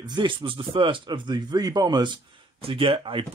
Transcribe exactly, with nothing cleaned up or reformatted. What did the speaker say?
This was the first of the V-Bombers to get a